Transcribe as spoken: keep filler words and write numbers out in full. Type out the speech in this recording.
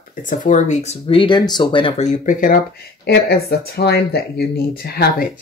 It's a four weeks reading, so whenever you pick it up, it is the time that you need to have it.